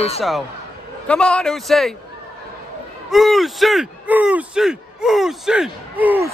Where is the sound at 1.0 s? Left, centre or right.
Centre.